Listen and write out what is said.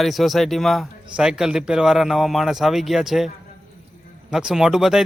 મારી સોસાયટીમાં સાયકલ રિપેરવાળા નવા માણસ આવી ગયા છે. નકશું મોટું બતાવી.